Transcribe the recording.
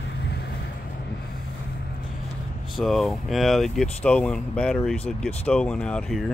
So yeah, they'd get stolen, batteries would get stolen out here.